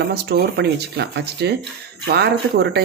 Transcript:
Store பண்ணி வச்சுக்கலாம். வச்சுட்டு வாரத்துக்கு ஒரு டைம்.